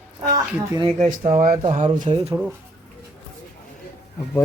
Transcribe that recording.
કીર્તિને કઈ તાવ આવ્યો તો સારું થયું થોડું.